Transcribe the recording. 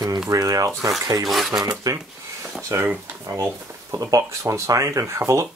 Really else, no cables, no nothing. So I will put the box to one side and have a look.